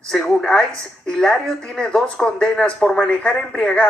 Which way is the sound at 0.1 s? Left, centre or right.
Centre.